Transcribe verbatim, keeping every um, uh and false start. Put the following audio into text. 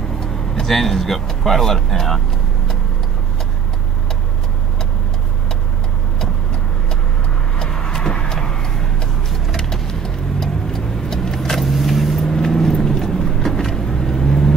This engine's got quite a lot of power.